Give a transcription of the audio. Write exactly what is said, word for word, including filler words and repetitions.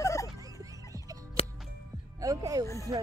Okay, we'll try.